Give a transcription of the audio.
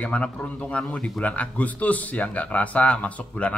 Bagaimana peruntunganmu di bulan Agustus yang nggak kerasa masuk bulan